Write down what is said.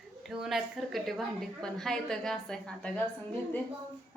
ठेवून आहेत खरकटे भांडी, पण हाय तर घास आहे, आता घासून घेते.